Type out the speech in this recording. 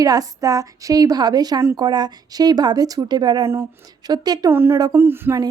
রাস্তা, সেইভাবে স্নান করা, সেইভাবে ছুটে বেড়ানো, সত্যি একটা অন্যরকম মানে।